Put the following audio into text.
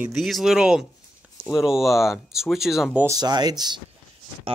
These little switches on both sides.